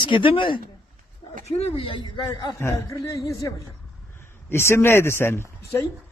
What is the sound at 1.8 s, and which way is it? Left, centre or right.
Speech, left.